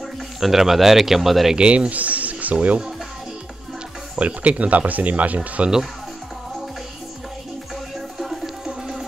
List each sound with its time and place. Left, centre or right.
0.4 s speech: centre
1.5 s speech: right
1.9 s a sound: right
4.2 s speech: right
8.6 s music: centre